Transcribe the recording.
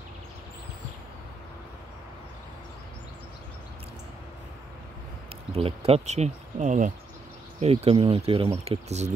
Влекачи. А, да. Ей, камионите и ремаркетите за.